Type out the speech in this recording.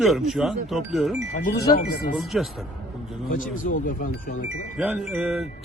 Topluyorum şu an, topluyorum. Bulacak mısınız? Bulacağız tabii. Bulacağız. Kaç imza oldu efendim şu ana kadar? Yani.